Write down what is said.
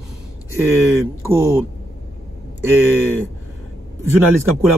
Jounalis k ap kolabore.